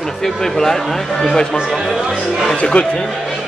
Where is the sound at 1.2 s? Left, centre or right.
Centre.